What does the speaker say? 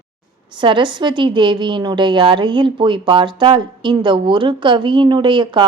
சரஸ்வதி தேவியினுடைய அறையில் போய் பார்த்தால் இந்த ஒரு கவியினுடைய